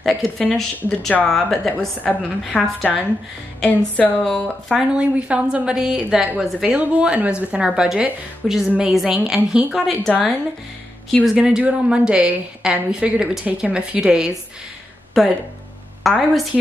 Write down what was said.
that could finish the job that was half done. And so finally we found somebody that was available and was within our budget, which is amazing. And he got it done. He was gonna do it on Monday and we figured it would take him a few days, but I was here.